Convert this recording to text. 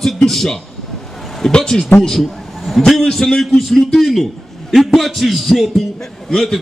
Це душа. І бачиш душу, дивишся на якусь людину і бачиш жопу. Знаєте,